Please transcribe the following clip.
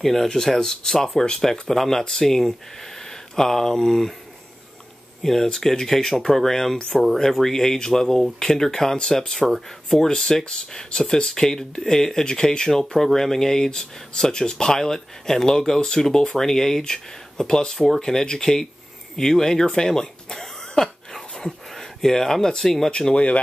You know, it just has software specs, but I'm not seeing, you know, it's an educational program for every age level, KinderKonzepts for 4 to 6, sophisticated educational programming aids such as Pilot and Logo suitable for any age. The Plus 4 can educate you and your family. Yeah, I'm not seeing much in the way of